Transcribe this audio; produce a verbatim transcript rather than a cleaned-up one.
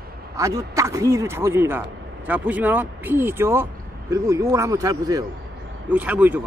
아주 딱 비닐을 잡아줍니다. 자, 보시면은 핀이 있죠. 그리고 요걸 한번 잘 보세요. 여기 잘 보이죠?